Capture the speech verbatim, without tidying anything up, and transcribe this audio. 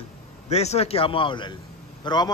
De eso es que vamos a hablar. Pero vamos.